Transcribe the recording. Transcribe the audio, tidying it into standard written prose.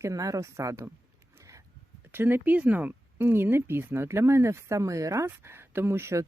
На розсаду. Чи не пізно? Ні, не пізно. Для мене в самий раз, тому що